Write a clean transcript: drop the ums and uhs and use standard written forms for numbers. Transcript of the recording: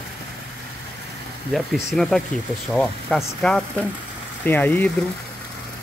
E a piscina tá aqui, pessoal, ó. Cascata, tem a hidro.